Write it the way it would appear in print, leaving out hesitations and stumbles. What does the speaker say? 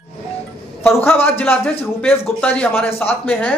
फर्रुखाबाद जिलाध्यक्ष रूपेश गुप्ता जी हमारे साथ में हैं।